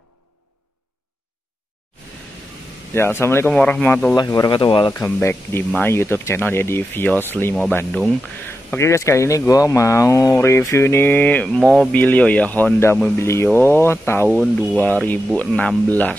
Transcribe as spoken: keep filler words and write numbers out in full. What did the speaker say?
Ya, assalamualaikum warahmatullahi wabarakatuh. Welcome back di my YouTube channel ya, di Vios Limo Bandung. Oke guys, kali ini gue mau review ini Mobilio ya, Honda Mobilio tahun dua ribu enam belas.